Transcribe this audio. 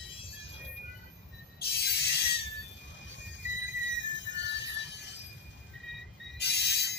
(no speech)